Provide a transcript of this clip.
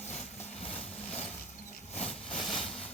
(no speech)